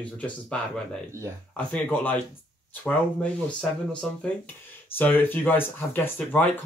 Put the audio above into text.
Were just as bad, weren't they? Yeah. I think it got like 12 maybe, or 7 or something. So if you guys have guessed it right,